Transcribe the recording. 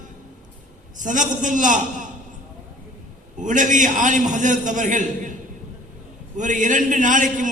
சதகத்துல்லா உலவி ஆலிம் ஹசரத் அவர்கள் ஒரு 2 நாளைக்கு.